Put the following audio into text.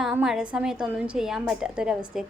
ആ മഴ സമയത്തൊന്നും ചെയ്യാൻ പറ്റാത്തൊരവസ്ഥ.